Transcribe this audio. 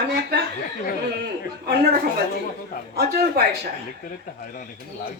আমি একটা অন্যরকম বলছি, অচল পয়সা। লিখতে লিখতে হয়রান এখানে।